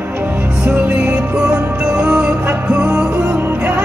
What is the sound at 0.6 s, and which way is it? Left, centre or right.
Music, centre.